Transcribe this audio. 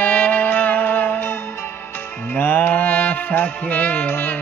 情けよ。